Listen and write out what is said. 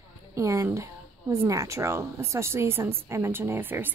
and was natural, especially since I mentioned I have fair skin.